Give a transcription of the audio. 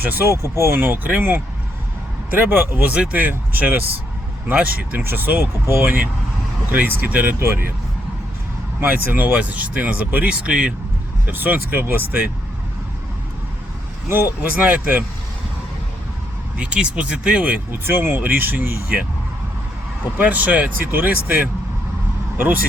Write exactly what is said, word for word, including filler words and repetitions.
Тимчасово окупованого Криму треба возити через наші тимчасово окуповані українські території. Мається на увазі частина Запорізької, Херсонської областей. Ну, ви знаєте, якісь позитиви у цьому рішенні є. По-перше, ці туристи русі.